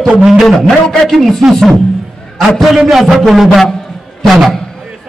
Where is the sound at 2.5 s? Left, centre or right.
Centre.